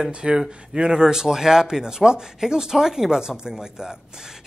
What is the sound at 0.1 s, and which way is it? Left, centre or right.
Speech, right.